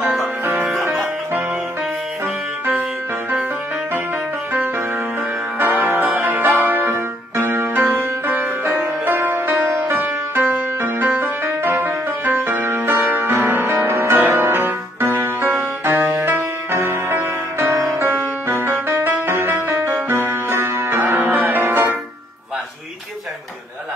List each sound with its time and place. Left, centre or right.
5.8 s music: right